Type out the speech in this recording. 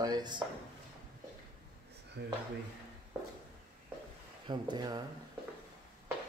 Guys, so we come down.